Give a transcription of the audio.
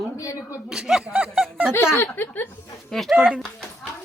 ಎಷ್ಟು ಕೊಟ್ಟಿದ್ದೆ?